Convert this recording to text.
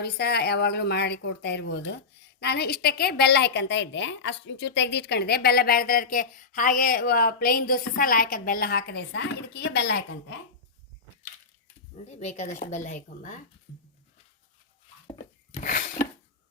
ಸಹ ಯಾವಾಗಲೂ ಮಾಡಿ ಕೊಡ್ತಾ ಇರ್ಬೋದು. ನಾನು ಇಷ್ಟಕ್ಕೆ ಬೆಲ್ಲ ಹಾಕಂತ ಇದ್ದೆ, ಅಷ್ಟು ಒಂಚೂರು ತೆಗೆದಿಟ್ಕೊಂಡಿದ್ದೆ. ಬೆಲ್ಲ ಬೇಡದ್ರೆ ಅದಕ್ಕೆ ಹಾಗೆ ಪ್ಲೈನ್ ದೋಸೆ ಸಹ ಲಾಯ್ಕದ ಬೆಲ್ಲ ಹಾಕದೆ ಸಹ. ಇದಕ್ಕೀಗ ಬೆಲ್ಲ ಹಾಕಂತೆ ನೋಡಿ, ಬೇಕಾದಷ್ಟು ಬೆಲ್ಲ ಹಾಕೊಂಬ.